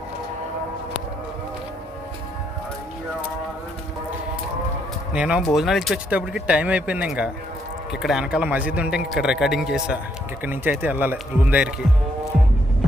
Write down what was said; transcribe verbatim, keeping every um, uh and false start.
నేను భోజనాలు ఇచ్చి వచ్చేటప్పటికి టైం అయిపోయింది. ఇంకా ఇక్కడ వెనకాల మసీద్ ఉంటే ఇంక ఇక్కడ రికార్డింగ్ చేసా. ఇక్కడ నుంచి అయితే వెళ్ళాలి రూమ్ దగ్గరికి.